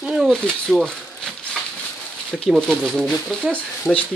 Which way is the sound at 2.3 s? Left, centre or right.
Centre.